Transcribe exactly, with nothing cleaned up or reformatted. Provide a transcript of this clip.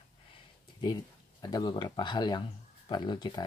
Jadi ada beberapa hal yang perlu kita